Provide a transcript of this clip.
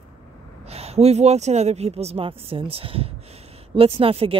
We've walked in other people's moccasins. Let's not forget.